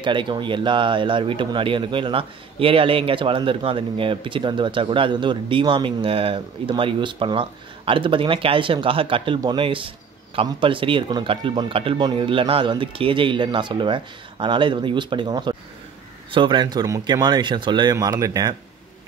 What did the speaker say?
கிடைக்கும், எல்லார் வீட்டு முன்னாடியும் இருக்கும். இல்லைனா ஏரியாலே எங்கேயாச்சும் வளர்ந்துருக்கும், அதை நீங்கள் பிச்சுட்டு வந்து வச்சா கூட அது வந்து ஒரு டிவார்மிங் இது மாதிரி யூஸ் பண்ணலாம். அடுத்து பார்த்திங்கன்னா கால்சியம்காக கட்டில் போனு is compulsory இருக்கணும். கட்டில் போன் இல்லைன்னா அது வந்து கேஜே இல்லைன்னு நான் சொல்லுவேன். அதனால் இது வந்து யூஸ் பண்ணிக்கோங்க. ஸோ ஃப்ரெண்ட்ஸ், ஒரு முக்கியமான விஷயம் சொல்லவே மறந்துட்டேன்.